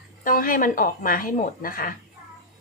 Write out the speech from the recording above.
ต้องให้มันออกมาให้หมดนะคะ